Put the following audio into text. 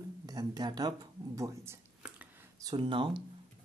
than that of boys. So now